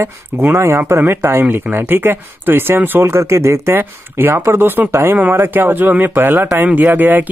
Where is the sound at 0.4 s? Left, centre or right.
Right.